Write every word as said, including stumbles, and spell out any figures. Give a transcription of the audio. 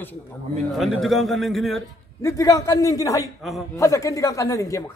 Andi digan kannen kini yade. Ni digan kannen kini hay. Hasa ken digan kannen ngema.